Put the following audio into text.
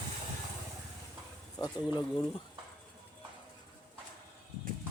কতগুলো গরু।